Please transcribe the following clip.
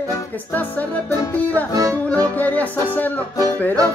Que estás arrepentida, tú no querías hacerlo, pero.